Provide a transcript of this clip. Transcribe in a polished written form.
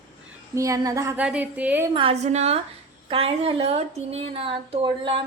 मी यांना धागा देते. माझं ना काय झालं, तिने ना तोडला.